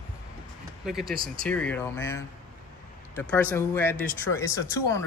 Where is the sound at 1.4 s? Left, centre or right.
Centre.